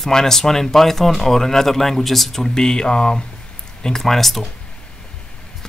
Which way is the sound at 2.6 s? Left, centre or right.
Centre.